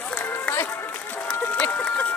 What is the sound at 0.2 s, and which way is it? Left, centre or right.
Run, left.